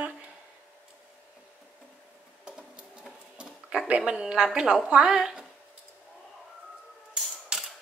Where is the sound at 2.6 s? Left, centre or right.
Right.